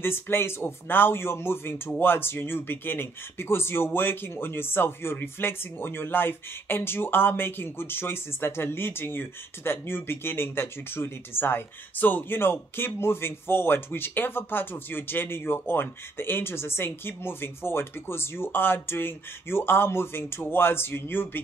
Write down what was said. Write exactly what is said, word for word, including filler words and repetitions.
This place of now you're moving towards your new beginning, because you're working on yourself, you're reflecting on your life, and you are making good choices that are leading you to that new beginning that you truly desire. So, you know, keep moving forward, whichever part of your journey you're on. The angels are saying keep moving forward because you are doing, you are moving towards your new beginning.